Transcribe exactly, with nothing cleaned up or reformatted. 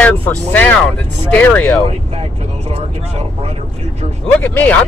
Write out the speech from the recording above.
For sound and stereo. Right back to those Arkansas Brighter Futures. Look at me, I'm